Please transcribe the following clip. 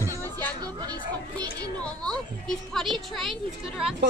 He was younger, but he's completely normal. He's potty trained, he's good around the